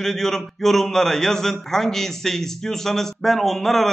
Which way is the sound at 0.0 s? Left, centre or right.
Centre.